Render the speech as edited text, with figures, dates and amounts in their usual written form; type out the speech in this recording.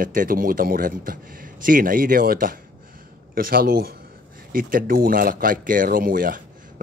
Ettei tule muita murheita, mutta siinä ideoita, jos haluaa itse duunailla kaikkea romuja.